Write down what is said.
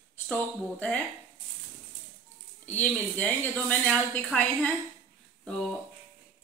Stock बहुत है, ये मिल जाएंगे जो मैंने आज दिखाए हैं। तो।